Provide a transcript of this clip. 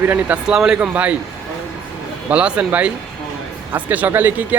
বিরিয়ানি। আসসালামু আলাইকুম ভাই, ভালো আছেন ভাই? আজকে সকালে কি কি?